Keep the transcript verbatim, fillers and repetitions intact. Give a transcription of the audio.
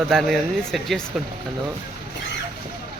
దాన్ని అన్ని సెట్ చేసుకుంటున్నాను.